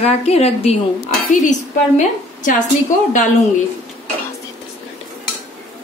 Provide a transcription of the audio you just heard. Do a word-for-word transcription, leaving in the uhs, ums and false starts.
लगा के रख दी हूँ। और फिर इस पर मैं चाशनी को डालूंगी।